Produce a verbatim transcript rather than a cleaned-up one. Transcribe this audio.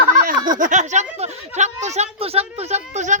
শক্ত শক্ত শক্ত শক্ত শক্ত শক্ত।